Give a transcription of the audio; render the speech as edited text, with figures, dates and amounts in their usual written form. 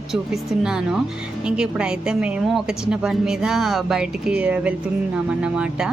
చూపిస్తున్నాను. ఇంక ఇప్పుడైతే మేము ఒక చిన్న పని మీద బయటికి వెళ్తున్నాం అన్నమాట.